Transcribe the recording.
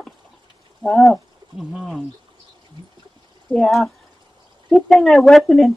Oh. Mm-hmm. Yeah. Good thing I wasn't in